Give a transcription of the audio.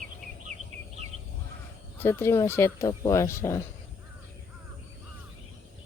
চৈত্রি মাসে এত কুয়াশা।